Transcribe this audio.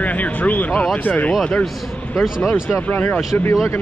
Around here drooling about this thing. Oh, I tell you what, there's some other stuff around here I should be looking